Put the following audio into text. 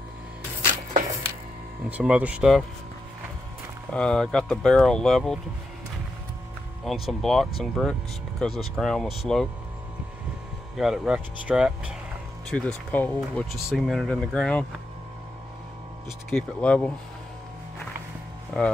And some other stuff. I got the barrel leveled on some blocks and bricks because this ground was sloped. Got it ratchet strapped to this pole, which is cemented in the ground, just to keep it level.